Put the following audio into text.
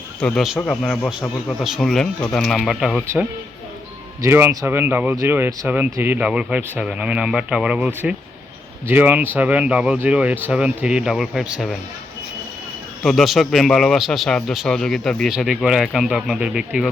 তো দর্শক, আপনারা বর্ষাপুর কথা শুনলেন। তো তার নাম্বারটা হচ্ছে 01700873557। আমি নাম্বারটা আবারও বলছি, 01700873557। তো দর্শক, প্রেম ভালোবাসা, সাহায্য সহযোগিতা, বিয়ে শাদী করা একান্ত আপনাদের ব্যক্তিগত।